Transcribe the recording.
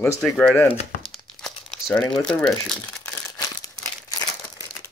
Let's dig right in, starting with Areshi.